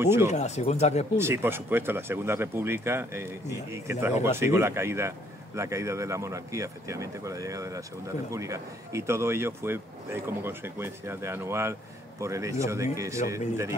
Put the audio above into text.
La Segunda República. Sí, por supuesto, la Segunda República, y que trajo consigo la caída de la monarquía, efectivamente, con la llegada de la Segunda República. Y todo ello fue como consecuencia de Annual, por el hecho de que se